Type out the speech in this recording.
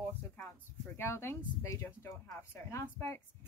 Also counts for geldings, they just don't have certain aspects.